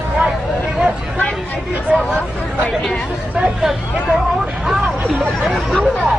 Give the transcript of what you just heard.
They disrespect us in their own house. They do that.